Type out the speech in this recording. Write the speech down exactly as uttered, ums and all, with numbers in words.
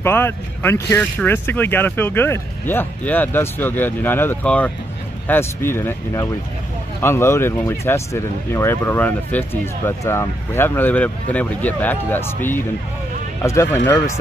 Spot, uncharacteristically, gotta feel good. Yeah, yeah, it does feel good. You know, I know the car has speed in it. You know, we unloaded when we tested and, you know, we're able to run in the fifties, but um, we haven't really been able to get back to that speed. And I was definitely nervous.